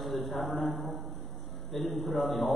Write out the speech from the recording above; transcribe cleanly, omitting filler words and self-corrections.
To the tabernacle. They didn't put it on the altar.